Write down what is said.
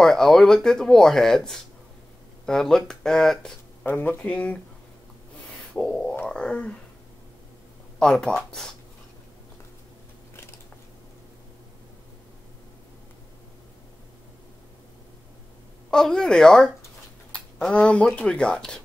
I already looked at the warheads. I looked at. I'm looking for Autopots. Oh, there they are. What do we got?